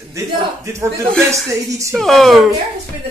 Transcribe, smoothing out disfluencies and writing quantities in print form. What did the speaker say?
Dit wordt de beste editie. Oh. Nergens binnen.